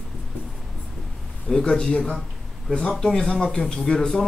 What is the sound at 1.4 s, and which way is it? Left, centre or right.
Speech, centre.